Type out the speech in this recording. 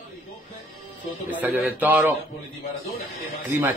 Estadio del Toro, clima.